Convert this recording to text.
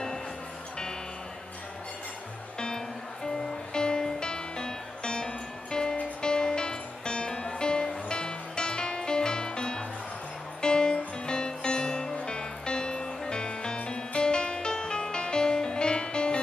(no speech)